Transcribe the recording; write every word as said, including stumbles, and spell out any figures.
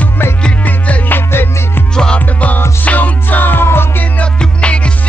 Make these bitches hit that knee, dropping bombs, shooting fucking up you niggas.